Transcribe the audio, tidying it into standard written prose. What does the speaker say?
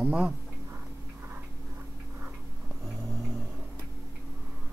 Haben wir.